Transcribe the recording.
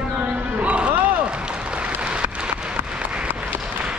好。